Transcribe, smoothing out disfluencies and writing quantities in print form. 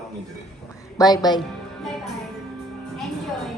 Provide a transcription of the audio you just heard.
Bye bye. Bye bye. Enjoy.